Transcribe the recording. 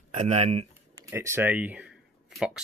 And then it's a Fox.